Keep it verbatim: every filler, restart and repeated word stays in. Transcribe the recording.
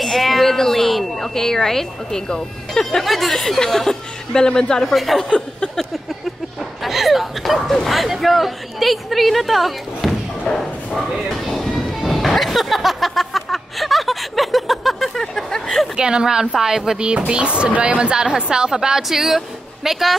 With Elaine. Okay, right? Okay, go. I'm gonna do this to you. Bella Manzano for go. I stop. Go. Take three na to. Again on round five with the Beast, Andrea Manzano herself about to make a